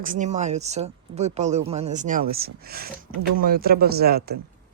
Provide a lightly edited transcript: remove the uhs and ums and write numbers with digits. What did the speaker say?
Знімаються, випали в мене, знялися. Думаю, треба взяти.